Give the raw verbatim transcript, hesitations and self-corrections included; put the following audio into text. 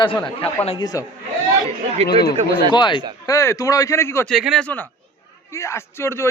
আসো না, খ্যাপা নাকি সব? কয় এই তোমরা ওইখানে কি করছো? এখানে এসো না। কি আশ্চর্য।